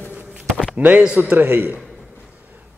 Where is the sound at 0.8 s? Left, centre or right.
Right.